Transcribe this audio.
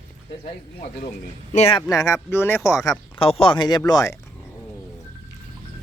ใช้งวดจะลงนี่ นี่ครับนะครับ อยู่ในคอกครับ เขาคอกให้เรียบร้อย โอ้